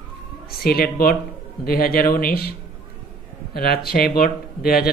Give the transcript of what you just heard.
Sylhet board 2019, Rajshahi board 2000।